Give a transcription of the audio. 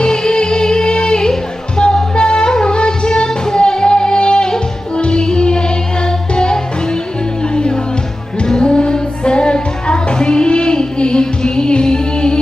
Mana wujude uliye ngenteni lungset ati iki.